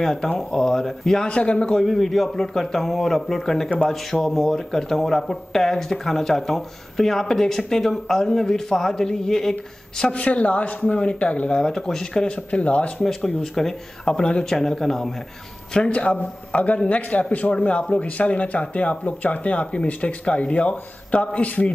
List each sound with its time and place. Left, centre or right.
0.0 s speech: centre
1.2 s a man's voice: left
1.7 s a man's voice: centre
10.1 s a man's voice: left
12.4 s a man's voice: left
13.0 s speech: centre
14.0 s speech: centre
15.7 s a man's voice: left